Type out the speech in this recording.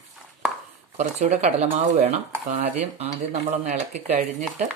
കുറച്ചുകൂടെ കടലമാവ് വേണം. അപ്പം ആദ്യം നമ്മളൊന്ന് ഇളക്കി കഴിഞ്ഞിട്ട്.